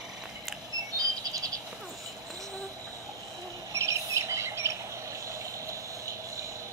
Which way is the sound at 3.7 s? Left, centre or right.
Right.